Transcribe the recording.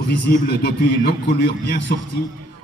Visible depuis l'encolure bien sortie.